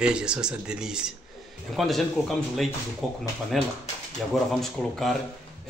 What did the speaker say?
Veja só essa delícia. Enquanto a gente colocamos o leite do coco na panela, e agora vamos colocar